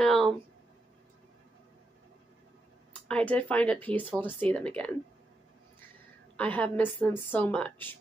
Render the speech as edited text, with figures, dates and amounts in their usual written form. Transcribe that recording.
Now, I did find it peaceful to see them again. I have missed them so much.